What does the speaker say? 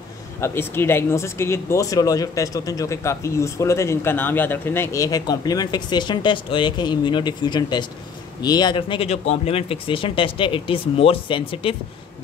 अब इसकी डायग्नोसिस के लिए दो सीरोलॉजिक टेस्ट होते हैं जो कि काफ़ी यूज़फुल होते हैं, जिनका नाम याद रख लेना है। एक है complement fixation test और एक है इम्यूनोडिफ्यूजन टेस्ट। ये याद रखना है कि जो complement fixation test है it is more sensitive.